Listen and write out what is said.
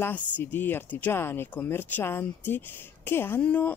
Classi di artigiani e commercianti che hanno